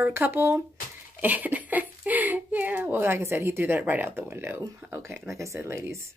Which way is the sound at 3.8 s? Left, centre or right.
Right.